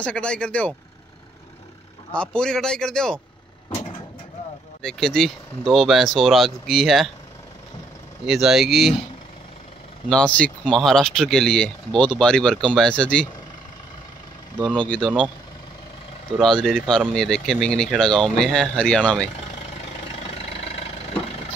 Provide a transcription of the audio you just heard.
कटाई कर दो आप, पूरी कटाई कर दो। देखिए जी, दो भैंस और आ गई है, ये जाएगी नासिक महाराष्ट्र के लिए। बहुत भारी भरकम भैंस है जी दोनों की दोनों। तो राज डेयरी फार्म ये देखें मिंगनी खेड़ा गांव में है, हरियाणा में।